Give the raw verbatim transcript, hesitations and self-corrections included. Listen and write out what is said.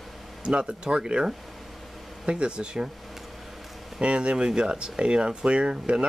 Not the Target era. I think that's this year. And then we've got eighty-nine Fleer. We've got